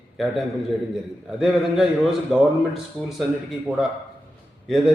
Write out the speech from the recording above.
కేటాయింపులు చేయడం జరిగింది. అదేవిధంగా ఈరోజు గవర్నమెంట్ స్కూల్స్ అన్నిటికీ కూడా ఏదైతే